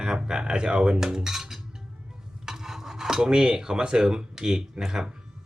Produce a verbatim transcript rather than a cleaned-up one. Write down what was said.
นะครับก็อาจจะเอาเป็น พวกนี้เขามาเสริมอีกนะครับ